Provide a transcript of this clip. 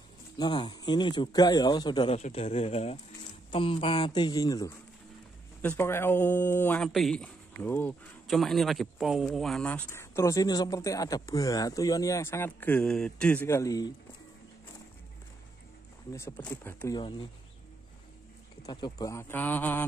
Nah, ini juga ya saudara-saudara, tempat ini loh. Terus pokoknya oh, api. Loh, cuma ini lagi panas. Terus ini seperti ada batu yoni yang sangat gede sekali. Ini seperti batu yoni. Kita coba akan.